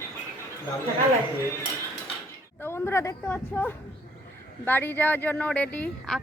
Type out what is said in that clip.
তো বন্ধুরা দেখতে পাচ্ছ বাড়ি যাওয়ার জন্য রেডি।